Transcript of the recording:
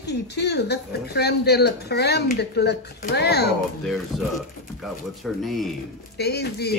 Too. That's the creme de la creme de la creme. Oh, there's God, what's her name? Daisy.